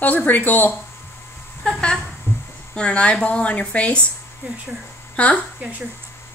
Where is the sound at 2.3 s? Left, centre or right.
Left.